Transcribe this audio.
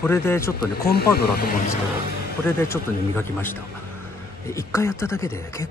これでちょっとね、コーンパウダーだと思うんですけど、これでちょっとね、磨きました。一回やっただけで結